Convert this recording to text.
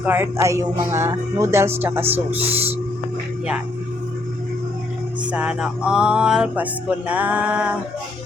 Cart ay yung mga noodles tsaka sauce. Yan. Sana all, Pasko na.